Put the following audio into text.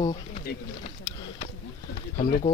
हम लोग को।